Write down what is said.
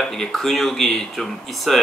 이게 근육이 좀 있어야.